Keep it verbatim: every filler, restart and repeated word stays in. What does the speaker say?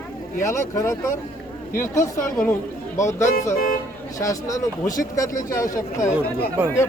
याला खरं तर तीर्थस्थळ म्हणून बौद्धांचं शासनानं घोषित करण्याची आवश्यकता आहे. ते.